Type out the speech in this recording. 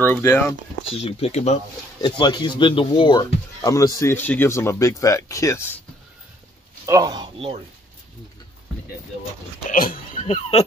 Drove down so she can pick him up. It's like he's been to war. I'm going to see if she gives him a big fat kiss. Oh, Lordy.